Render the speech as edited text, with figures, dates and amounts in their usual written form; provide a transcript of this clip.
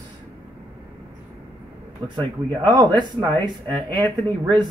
Looks like we got, oh, that's nice. Anthony Rizzo.